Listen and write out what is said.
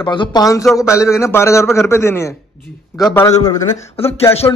500 को पहले भी 12,000 रुपये घर पे देने हैं जी, 12,000 घर पे देने हैं, मतलब कैश ऑन।